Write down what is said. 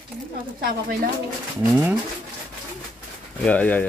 Masuk sapa pay lang. Ya.